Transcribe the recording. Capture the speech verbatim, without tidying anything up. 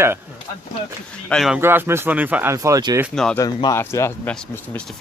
Yeah. Anyway, I'm going to ask Mister Anthology. If not, then we might have to ask Mister Mister.